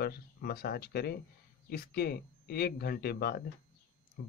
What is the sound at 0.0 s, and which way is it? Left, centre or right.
Speech, left.